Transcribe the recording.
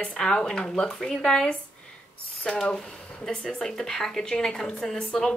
This out in a look for you guys. So this is like the packaging. It comes in this little